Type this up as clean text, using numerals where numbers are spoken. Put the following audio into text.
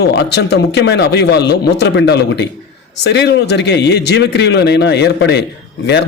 అత్యంత ముఖ్యమైన అవయవాల్లో మూత్రపిండాలు ఒకటి. శరీరంలో జరిగే ఏ జీవక్రియలోనైనా ఏర్పడే వ్యర్థ